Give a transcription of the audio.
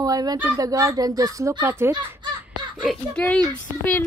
I went in the garden, just look at it. It gives me